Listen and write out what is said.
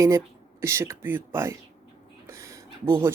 Zeynep Işık Büyükbay. Bu.